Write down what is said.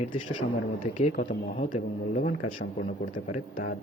নির্দিষ্ট সময়ের মধ্যে কে কত মহৎ এবং মূল্যবান কাজ সম্পন্ন করতে পারে তা।